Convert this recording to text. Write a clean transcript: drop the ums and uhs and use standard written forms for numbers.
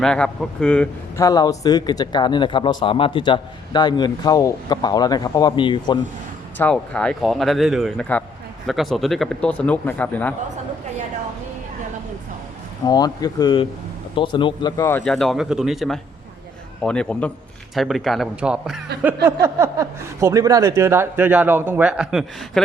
ไหมครับก็คือถ้าเราซื้อกิจการนี่นะครับ เราสามารถที่จะได้เงินเข้ากระเป๋าแล้วนะครับ เพราะว่ามีคนเช่าขายของอะไรได้เลยนะครับ แล้วก็ส่วนตัวนี้ก็เป็นโต๊ะสนุกนะครับเนี่ยนะ โต๊ะสนุกกับยาดองนี่เดือนละ12,000 อ๋อก็คือโต๊ะสนุกแล้วก็ยาดองก็คือตรงนี้ใช่ไหม ค่ะยาดอง อ๋อเนี่ยผมต้องใช้บริการแล้วผมชอบ ผมนี่ไม่ได้เลยเจอยาดองต้องแวะ